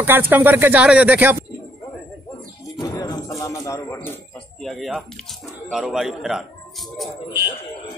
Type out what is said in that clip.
कार्यक्रम करके जा रहे हैं। देखिए आप। धर्मशाला में दारू भट्टी ध्वस्त किया गया, कारोबारी फरार।